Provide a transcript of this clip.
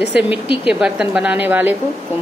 जैसे मिट्टी के बर्तन बनाने वाले को।